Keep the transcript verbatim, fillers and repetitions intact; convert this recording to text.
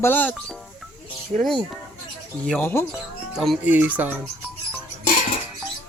Balat. Gini. Yo, tamisan.